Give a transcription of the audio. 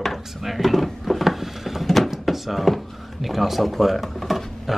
Books in there, you know. So you can also put